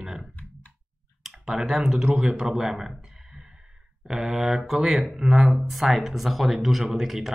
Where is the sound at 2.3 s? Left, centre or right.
Centre.